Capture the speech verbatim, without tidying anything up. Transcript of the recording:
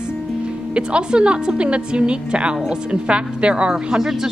It's also not something that's unique to owls. In fact, there are hundreds of